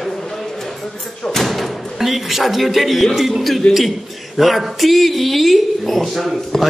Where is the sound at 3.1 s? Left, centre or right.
Centre.